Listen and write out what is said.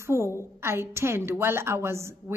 4, I turned while I was